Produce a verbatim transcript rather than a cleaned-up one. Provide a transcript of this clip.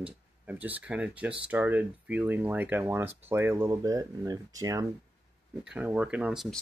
I've just kind of just started feeling like I want to play a little bit, and I've jammed, kind of working on some